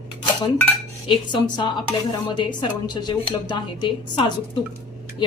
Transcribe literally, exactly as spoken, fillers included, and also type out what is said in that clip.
आपण एक चमचा आपल्या घरामध्ये सर्वांच्या जे उपलब्ध आहे ते साजूक तूप.